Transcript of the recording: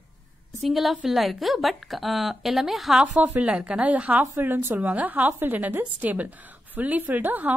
சிங்கிளாக ஃபில் ஆயிருக்கு, பட் எல்லாமே ஹாஃபாக ஃபில் ஆயிருக்கு. ஆனால் இது ஹாஃப் ஃபில்டுன்னு சொல்லுவாங்க. ஹாஃப் ஃபில்டு என்னது? ஸ்டேபிள். ஃபுல்லி ஃபில்டும்.